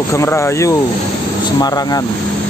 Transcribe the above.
Sugeng Rahayu Semarangan.